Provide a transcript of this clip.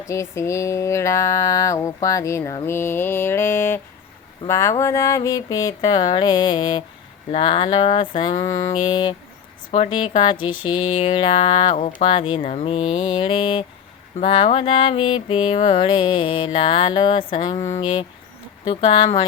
शिळा उपाधी न मिळे, भावदावी पितळे लाल संगे. स्फटिकाची शिळा उपाधी न मिळे, भावदावी पिवळे लाल संगे. तुका म्हणे.